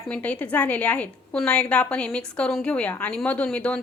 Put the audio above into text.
मिनटं इथे झालेले आहेत. पुन्हा एकदा आपण हे मिक्स करून घेऊया आणि मधून मी 2